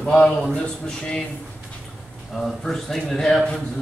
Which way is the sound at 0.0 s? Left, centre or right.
Centre.